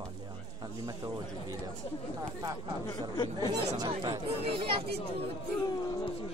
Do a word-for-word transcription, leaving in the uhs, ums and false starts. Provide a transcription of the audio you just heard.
Li metto oggi il video. Mi serve nel pezzo. Umiliati tutti.